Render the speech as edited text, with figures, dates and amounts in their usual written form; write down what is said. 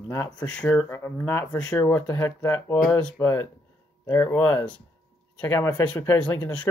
I'm not for sure what the heck that was, but there it was. Check out my Facebook page, link in the description.